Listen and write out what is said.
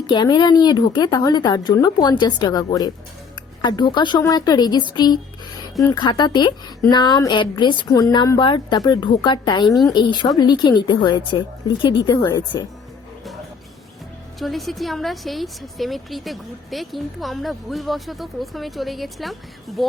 Camera নিয়ে ঢোকে তাহলে তার জন্য 50 টাকা করে। আর ঢোকার সময় একটা রেজিস্ট্রি খাতাতে নাম, address, phone number, তারপরে ঢোকার টাইমিং এই সব লিখে নিতে হয়েছে, লিখে দিতে হয়েছে। চলে এসেছি আমরা সেই সেমেট্রিতে ঘুরতে, কিন্তু আমরা ভুলবশত প্রথমে চলে গেছিলাম।